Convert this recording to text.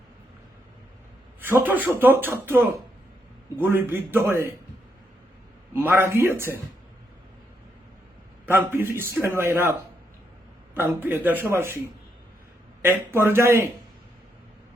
শত শত ছাত্র গুলিবিদ্ধ হয়ে মারা গিয়েছে। প্রাণপ্রিয় ইসলামী ভাইরা, প্রাণপ্রিয় দেশবাসী, এক পর্যায়ে।